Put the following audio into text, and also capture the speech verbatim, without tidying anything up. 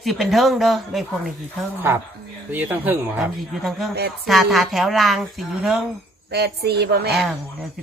สิเป็นเทิงเด้อเลขพวกนี้สิเทิง ครับจะอยู่ตั้งเทิงบ่ครับ ตามสิอยู่ทางเทิง แปดสี่ ถ้าถ้าแถวล่างสิอยู่เทิง แปดสี่บ่แม่ เออเดี๋ยวสิ